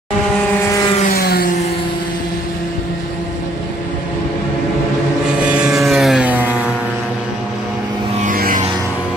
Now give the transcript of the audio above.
(no speech)